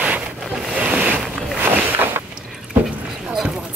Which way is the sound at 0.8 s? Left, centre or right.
Right.